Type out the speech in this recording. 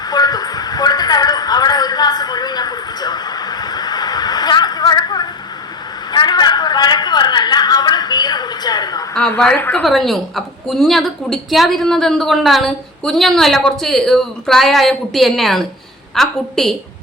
കൊടുത്തു. കൊടുത്തിട്ട് അവള് അവിടെ ഒരു ഗ്ലാസ് മുഴുവൻ ഞാൻ കുടിപ്പിച്ചോ? ഞാൻ വഴക്ക് പറഞ്ഞു. ഞാനും വഴക്ക് പറഞ്ഞു. വഴക്ക് പറഞ്ഞല്ല, അവള് ബീർ കുടിച്ചായിരുന്നോ? ആ, വഴക്ക് പറഞ്ഞു. അപ്പൊ കുഞ്ഞത് കുടിക്കാതിരുന്നത് എന്തുകൊണ്ടാണ്? കുഞ്ഞൊന്നുമല്ല, കുറച്ച് പ്രായമായ കുട്ടി തന്നെയാണ്. ആ കുട്ടി.